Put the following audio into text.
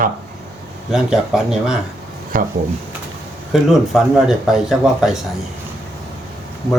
ครับ หลังจากฝันนี่มา ครับผม ขึ้นรุ่นฝันว่าได้ไปจักว่าไปใส